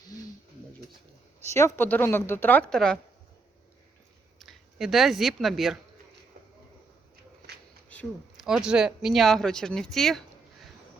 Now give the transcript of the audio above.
Майже все. Ще в подарунок до трактора іде зіп-набір. Все. Отже, Мініагро Чернівці.